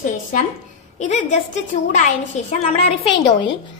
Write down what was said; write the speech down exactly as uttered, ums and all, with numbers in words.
ശേഷം ഇത് ജസ്റ്റ് ചൂടായതിനു ശേഷം നമ്മുടെ റിഫൈൻഡ് ഓയിൽ.